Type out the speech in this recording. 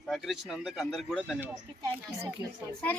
సహకరించినందుకు అందరికి కూడా ధన్యవాదాలు.